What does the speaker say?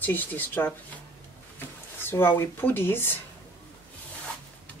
Stitch the strap. So I will put this.